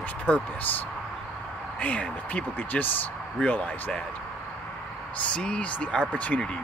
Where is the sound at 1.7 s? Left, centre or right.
Left.